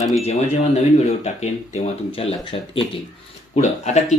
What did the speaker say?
मी जेव्हा जेव्हा नवीन व्हिडिओ टाकेन तेव्हा तुमच्या लक्षात येतील. पुढं आता.